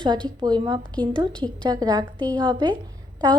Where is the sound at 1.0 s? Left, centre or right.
Centre.